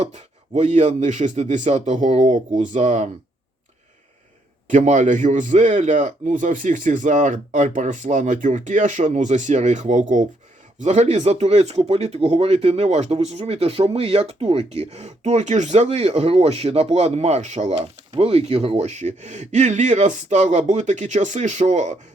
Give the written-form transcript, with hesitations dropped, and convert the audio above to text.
Воєнний 60-го року, за Кемаля Гюрзеля, ну, за всіх цих, за Альпарслана Тюркеша, ну, за Серых Волков. Взагалі за турецьку політику говорити не важно. Ви зрозумієте, що ми як турки. Турки ж взяли гроші на план Маршала, великі гроші. І ліра стала, були такі часи, що